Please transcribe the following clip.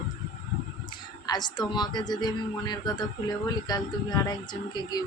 আজ তোমাকে যদি আমি মনের কথা খুলে বলি, কাল তুমি আর একজনকে গিয়ে।